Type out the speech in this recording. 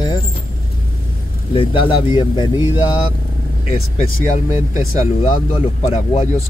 Les da la bienvenida, especialmente saludando a los paraguayos.